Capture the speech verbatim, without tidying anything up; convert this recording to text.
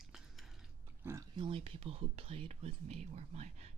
Uh, the only people who played with me were my